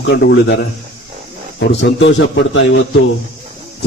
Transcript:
ಮುಖಂಡರುಗಳಿದ್ದಾರೆ. ಅವರು ಸಂತೋಷ ಪಡ್ತಾ ಇವತ್ತು.